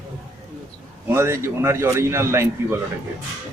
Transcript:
ওনার যে original line কি বলে ওটাকে?